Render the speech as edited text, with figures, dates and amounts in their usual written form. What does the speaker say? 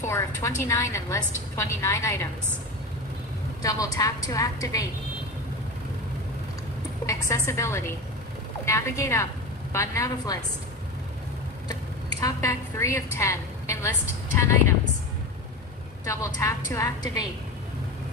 4 of 29 and list 29 items. Double tap to activate. Accessibility. Navigate up, button out of list. Talkback 3 of 10, in list 10 items. Double tap to activate.